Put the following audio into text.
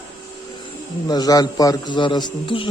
На жаль, парк зараз не дуже.